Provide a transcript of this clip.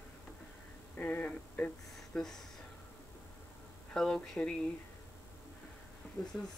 And it's this Hello Kitty. This is